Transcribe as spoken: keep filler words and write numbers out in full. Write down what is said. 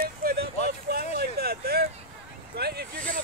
Play that ball flat like that there, right? If you're gonna